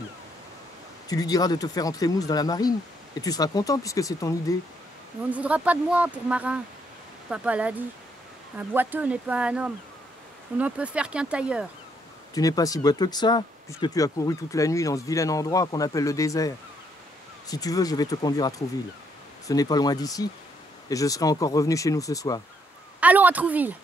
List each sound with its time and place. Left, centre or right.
1.0 s speech: centre
5.3 s speech: centre
12.4 s speech: centre
22.9 s a woman's voice: centre